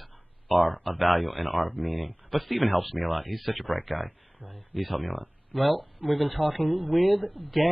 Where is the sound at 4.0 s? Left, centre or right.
Left.